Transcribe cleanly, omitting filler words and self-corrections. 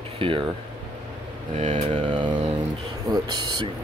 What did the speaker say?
Here, and let's see.